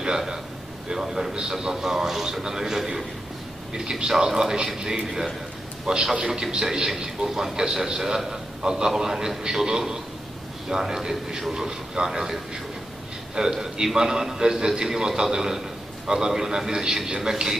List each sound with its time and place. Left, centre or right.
0.9 s a man's voice: centre
5.8 s a man's voice: centre